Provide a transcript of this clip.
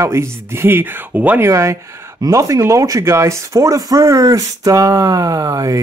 Is the OneUI Nothing Launcher, guys, for the first time.